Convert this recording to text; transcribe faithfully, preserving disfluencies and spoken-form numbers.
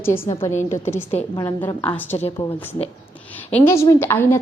చేసిన పని ఏంటో తెలిస్తే మనందరం ఆశ్చర్యపోవాల్సిందే. ఎంగేజ్మెంట్ అయిన.